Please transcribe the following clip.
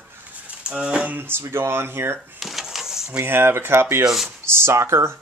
So we go on here. We have a copy of Soccer.